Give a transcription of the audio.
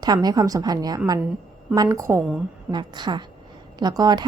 ทำให้ความสัมพันธ์เนี้ยมันมั่นคงนะคะ แล้วก็